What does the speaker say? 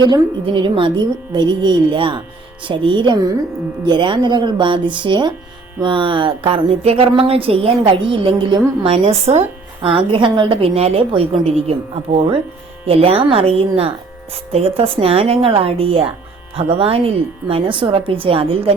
ഇതിനൊരു മതി വരികയില്ല. ശരീരം ജരാനരകൾ ബാധിച്ച് നിത്യകർമ്മങ്ങൾ ചെയ്യാൻ കഴിയില്ലെങ്കിലും മനസ്സ് ആഗ്രഹങ്ങളുടെ പിന്നാലെ പോയിക്കൊണ്ടിരിക്കും. അപ്പോൾ എല്ലാം അറിയുന്ന തീർത്ഥസ്നാനങ്ങളാടിയ ഭഗവാനിൽ മനസ്സുറപ്പിച്ച് അതിൽ തന്നെ.